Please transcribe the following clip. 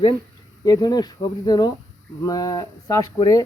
এ ধরনের সবজি যেন চাষ করে।